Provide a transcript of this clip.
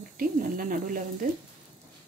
உருட்டி நல்லா நடுவில் வந்து.